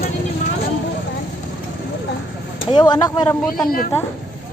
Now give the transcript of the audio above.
Ayaw anak, may rambutan kita.